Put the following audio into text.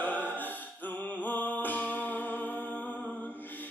The one.